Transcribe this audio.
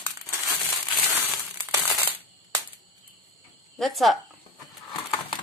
Rất sợ.